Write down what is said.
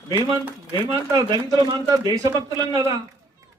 మేమంతా దళితులమంతా దేశభక్తులం కదా.